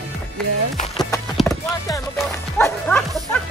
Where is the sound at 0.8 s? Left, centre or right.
Centre.